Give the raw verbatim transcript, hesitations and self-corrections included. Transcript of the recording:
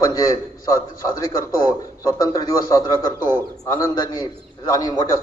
आपण जे साज साजरी करतो, स्वातंत्र्य दिवस साजरा करतो आनंदाने आणि मोठ्या.